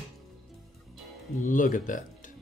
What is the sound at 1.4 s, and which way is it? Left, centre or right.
Speech, left.